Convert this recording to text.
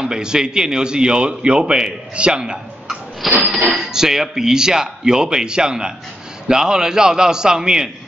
北，所以电流是由北向南，所以要比一下由北向南，然后呢绕到上面。